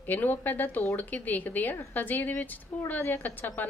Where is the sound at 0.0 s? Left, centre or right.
Left.